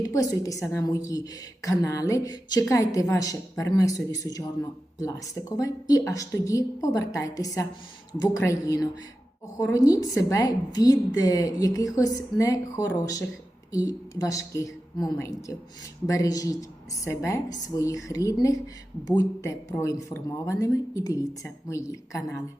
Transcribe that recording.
Підписуйтеся на мої канали, чекайте ваше permesso di soggiorno пластикове і аж тоді повертайтеся в Україну. Охороніть себе від якихось нехороших і важких моментів. Бережіть себе, своїх рідних, будьте проінформованими і дивіться мої канали.